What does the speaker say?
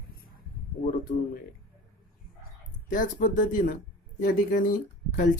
वर्तुळ मिळेल. त्याच पद्धतीनं या ठिकाणी खालच्या.